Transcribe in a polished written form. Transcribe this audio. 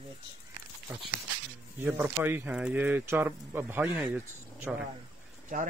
अच्छा, ये बरफाई हैं, ये चार भाई हैं, ये चार। चार।